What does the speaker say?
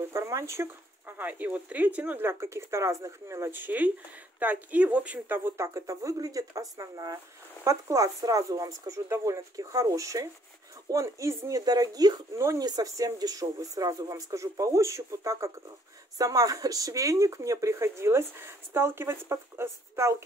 Карманчик. Ага, и вот третий, ну, для каких-то разных мелочей. Так, и, в общем-то, вот так это выглядит основная. Подклад, сразу вам скажу, довольно-таки хороший. Он из недорогих, но не совсем дешевый. Сразу вам скажу по ощупу, так как сама швейник, мне приходилось сталкиваться.